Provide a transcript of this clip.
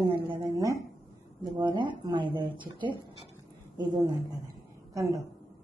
നല്ലതന്നെ. ഇതുപോലെ മൈദ വെച്ചിട്ട് ഇതും നല്ലതന്നെ. കണ്ടോ?